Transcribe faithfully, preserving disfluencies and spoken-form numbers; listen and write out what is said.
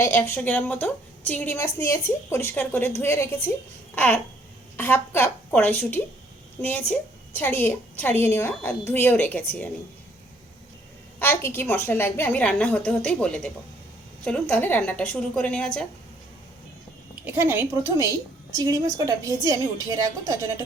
একশো গ্রাম মতো চিংড়ি মাছ নিয়েছি, পরিষ্কার করে ধুয়ে রেখেছি। আর হাফ কাপ কড়াইশুঁটি নিয়েছি, ছাড়িয়ে ছাড়িয়ে নেওয়া আর ধুয়েও রেখেছি আমি। আর কি কি মশলা লাগবে আমি রান্না হতে হতেই বলে দেব। চলুন তাহলে রান্নাটা শুরু করে নেওয়া যাক। এখানে আমি প্রথমেই চিংড়ি মাছ কটা ভেজে আমি উঠিয়ে রাখবো, তার জন্য একটা।